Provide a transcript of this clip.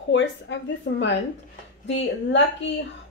Horse of this month, the lucky